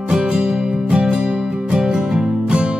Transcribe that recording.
(no speech)